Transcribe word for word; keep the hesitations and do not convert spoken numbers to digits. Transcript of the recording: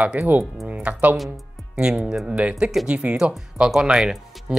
Cái hộp cạc tông nhìn để tiết kiệm chi phí thôi. Còn con này này.